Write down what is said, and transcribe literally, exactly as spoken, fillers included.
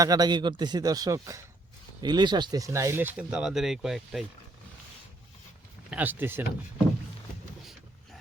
ডাকাডাকি করতেছি দর্শক, ইলিশ আসতেছে না। ইলিশ কিন্তু আমাদের এই কয়েকটাই আসতেছে না।